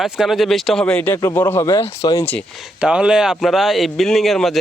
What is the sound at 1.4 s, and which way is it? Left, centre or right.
Speech, left.